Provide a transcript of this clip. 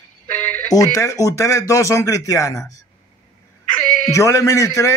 Ustedes dos son cristianas. Sí. Yo le ministré.